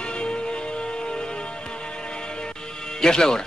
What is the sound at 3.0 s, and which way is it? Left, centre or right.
Speech, centre.